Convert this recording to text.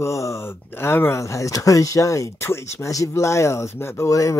Amouranth has no shame. Twitch, massive layers. Matt.